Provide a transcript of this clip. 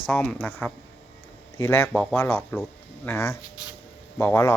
ซ่อมนะครับ ทีแรกบอกว่าหลอดหลุดนะ บอกว่าหลอด